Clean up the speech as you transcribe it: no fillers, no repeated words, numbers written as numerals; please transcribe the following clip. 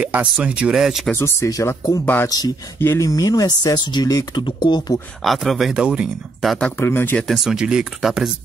Ações diuréticas, ou seja, ela combate e elimina o excesso de líquido do corpo através da urina, tá? Tá com problema de retenção de líquido, tá?